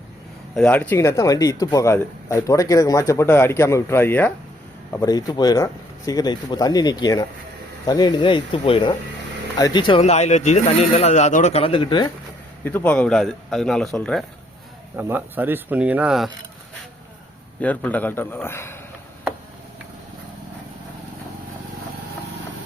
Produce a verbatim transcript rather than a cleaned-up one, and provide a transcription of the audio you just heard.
அது அடிச்சிங்கன்னா தான் வண்டி இத்து போகாது. அது துடைக்கிறதுக்கு மாச்சப்பட்டு அடிக்காமல் விட்டுறாங்க, அப்புறம் இத்து போயிடும். சீக்கிரம் இத்து போ தண்ணி நிற்கும். ஏன்னா தண்ணி நின்றுச்சுன்னா இத்து போயிடும். அது டீசல் வந்து ஆயில் வச்சுக்கிட்டு தண்ணி இருந்தாலும் அது அதோட கலந்துக்கிட்டு இத்து போக விடாது. அதனால சொல்கிறேன். ஆமாம், சர்வீஸ் பண்ணிங்கன்னா ஏர் ஃபில்டர் கழட்டணும்.